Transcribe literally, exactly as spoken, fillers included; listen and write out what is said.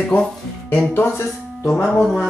Entonces tomamos nuevamente.